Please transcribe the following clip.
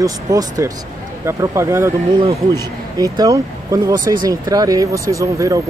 Os posters da propaganda do Moulin Rouge. Então, quando vocês entrarem aí, vocês vão ver alguns.